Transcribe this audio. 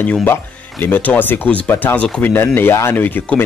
Nyumba limetoa siku zipatazo 14, yaani wiki 10.